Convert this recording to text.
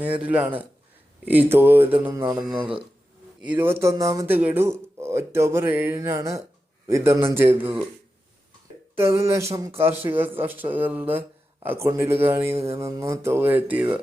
ഈ തുക വിതരണം നടന്നത്. 21-ാമത്തെ ഗഡു ഒക്ടോബർ 7-നാണ് വിതരണം ചെയ്തത്. 8.5 ലക്ഷം കാർഷിക കർഷകരുടെ അക്കൗണ്ടിലേക്കാണ് ഇതിൽ നിന്ന് തുക എത്തിയത്.